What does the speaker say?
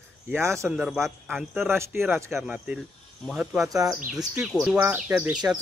या संदर्भात आंतरराष्ट्रीय राजकारणातील महत्त्वाचा दृष्टिकोन किंवा त्या देशाचा.